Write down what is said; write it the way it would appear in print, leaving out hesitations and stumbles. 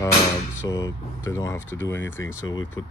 So they don't have to do anything. So we put